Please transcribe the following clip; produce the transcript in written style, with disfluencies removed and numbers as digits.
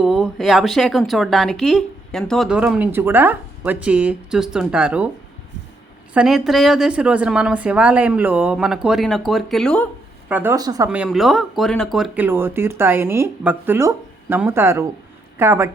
ఈ అభిషేకం చూడడానికి ఎంతో దూరం నుంచి కూడా వచ్చి చూస్తుంటారు. శని త్రయోదశి రోజున మనం శివాలయంలో మన కోరిన కోరికలు ప్రదోష సమయంలో కోరిన కోరికలు తీరుతాయని భక్తులు నమ్ముతారు. కాబట్టి.